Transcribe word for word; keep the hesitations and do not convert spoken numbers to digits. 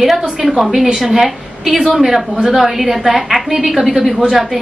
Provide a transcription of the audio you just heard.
मेरा तो skin combination है, टी जोन मेरा बहुत ज्यादा ऑयली रहता है, एक्ने भी कभी कभी हो जाते हैं।